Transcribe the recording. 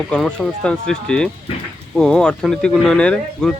কর্মসংস্থান সৃষ্টি ও অর্থনৈতিক উন্নয়নের গুরুত্ব।